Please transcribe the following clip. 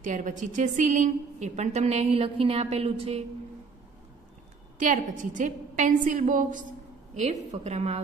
ત્યાર પછી છે સીલિંગ, એ પણ તમને અહીં લખીને આપેલું છે. ત્યાર પછી છે પેન્સિલ બોક્સ, એ ફકરામાં.